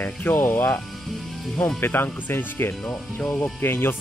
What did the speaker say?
今日は日本ペタンク選手権の兵庫県予選。